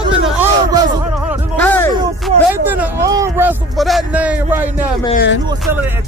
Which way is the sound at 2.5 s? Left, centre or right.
Centre.